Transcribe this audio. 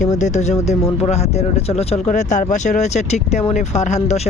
মধ্যে তজুমদ্দিন মনপুরা হাতিয়া রোডে চলাচল করে। তার পাশে রয়েছে ঠিক তেমনই ফারহান 10-এর।